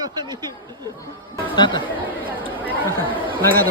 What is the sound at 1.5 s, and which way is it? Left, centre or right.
Speech, centre.